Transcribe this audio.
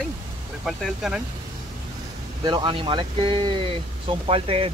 Es parte del canal. De los animales que son parte.